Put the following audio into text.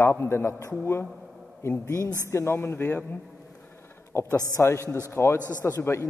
Gaben der Natur in Dienst genommen werden, ob das Zeichen des Kreuzes, das über ihnen